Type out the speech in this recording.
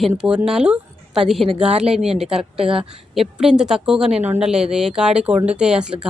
15 పూర్ణాలు 15 గారెలు అయినాయండి కరెక్ట్గా. ఎప్పుడు ఇంత తక్కువగా నేను వండలేదు. ఏ కాడికి వండితే అసలు.